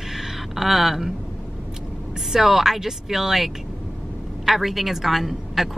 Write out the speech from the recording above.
So I just feel like everything has gone according